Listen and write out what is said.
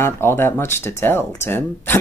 Not all that much to tell, Tim.